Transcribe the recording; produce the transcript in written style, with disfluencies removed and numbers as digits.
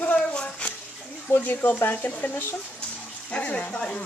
Will you go back and finish them? I don't know.